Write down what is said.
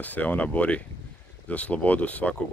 Se ona bori za slobodu svakog.